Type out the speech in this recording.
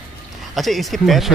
अच्छा, इसके पैर।